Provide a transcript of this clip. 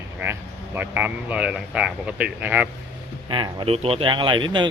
เห็นไหมรอยปั๊มรอยอะไรต่างๆ ปกตินะครับ มาดูตัวยางอะไหล่นิดนึง